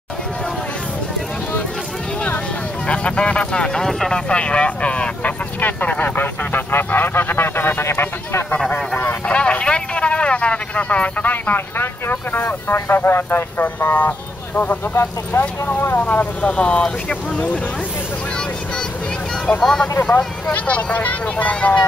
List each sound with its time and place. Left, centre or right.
2.9 s speech: left
4.3 s speech: left
9.3 s a man's voice: left
15.3 s speech: left
15.7 s speech: left
16.0 s speech: left
16.4 s speech: left
19.6 s speech: centre
20.5 s speech: left